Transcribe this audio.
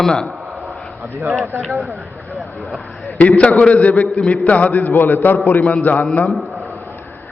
না। ইচ্ছা করে যে ব্যক্তি মিথ্যা হাদিস বলে তার পরিমাণ জাহান্নাম।